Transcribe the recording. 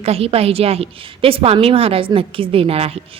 काही पाहिजे आहे ते स्वामी महाराज नक्कीच देणार आहे.